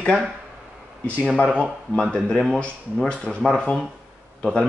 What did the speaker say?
Y sin embargo mantendremos nuestro smartphone totalmente.